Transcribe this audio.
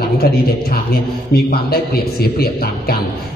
ลังคดีเด็ดขาดเนี่ยมีความได้เปรียบเสียเปรียบต่างกัน